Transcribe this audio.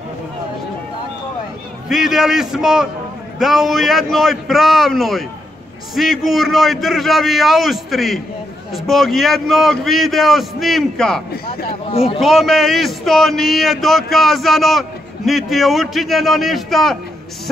Videli smo da u jednoj pravnoj, sigurnoj državi Austriji zbog jednog video snimka u kome isto nije dokazano niti je učinjeno ništa,